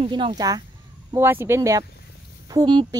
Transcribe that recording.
พี่น้องจ๋า บ่ว่าสิเป็นแบบพุ่มป